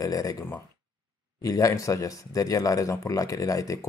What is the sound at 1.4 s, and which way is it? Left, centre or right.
Speech, left.